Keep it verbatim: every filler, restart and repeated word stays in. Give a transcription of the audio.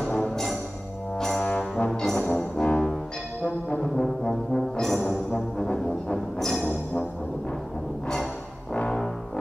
(no speech)